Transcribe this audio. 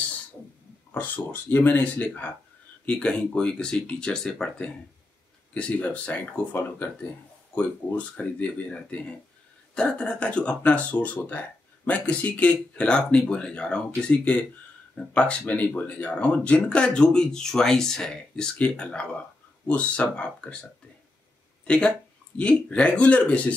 और सोर्स, ये मैंने इसलिए कहा कि कहीं कोई किसी टीचर से पढ़ते हैं, किसी वेबसाइट को फॉलो करते हैं, कोई कोर्स खरीदे हुए रहते हैं, तरह तरह का जो अपना सोर्स होता है। मैं किसी के खिलाफ नहीं बोलने जा रहा हूं, किसी के पक्ष में नहीं बोलने जा रहा हूं। जिनका जो भी चॉइस है इसके अलावा वो सब आप कर सकते हैं, ठीक है। ये रेगुलर बेसिस।